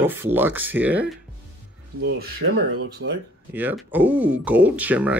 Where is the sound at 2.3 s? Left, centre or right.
Right.